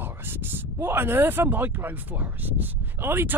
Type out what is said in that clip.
What on earth are microforests? Are they